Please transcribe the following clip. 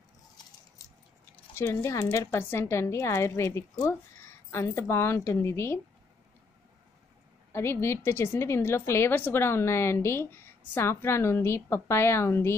చూడండి, 100% అండి ఆయుర్వేదిక్, అంత బాగుంటుంది ఇది. అది వీటితో చేసింది. ఇందులో ఫ్లేవర్స్ కూడా ఉన్నాయండి. సాఫ్రాన్ ఉంది, పప్పాయ ఉంది.